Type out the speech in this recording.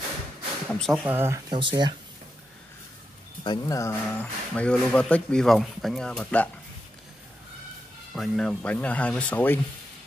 Làm sóc theo xe. Bánh là Meyer Novatec bi vòng, bánh bạc đạn. Bánh là 26 inch.